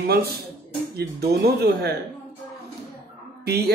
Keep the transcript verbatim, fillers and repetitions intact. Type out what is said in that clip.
Animals, ये दोनों जो है पी।